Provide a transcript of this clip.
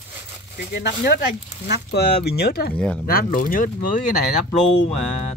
Cái nắp nhớt anh, nắp bình nhớt á, nắp đổ nhớt với cái này nắp lô mà.